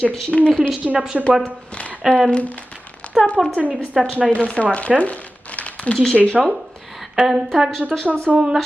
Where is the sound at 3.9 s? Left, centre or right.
Centre.